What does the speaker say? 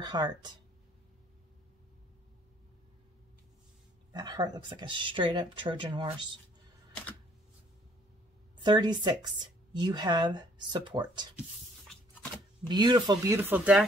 Heart. That heart looks like a straight up Trojan horse. 36, you have support. Beautiful, beautiful deck.